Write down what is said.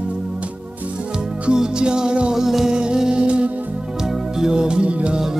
ခုကြတော့လေပျော်မိတာ။